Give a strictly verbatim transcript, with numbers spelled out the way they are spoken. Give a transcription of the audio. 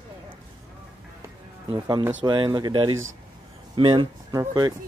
You'll come this way and look at Daddy's men real quick.